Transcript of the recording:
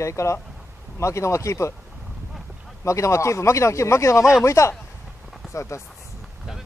から牧野がキープ、牧野がキープ、牧野がキープ、牧野が前を向いた。さあ出す。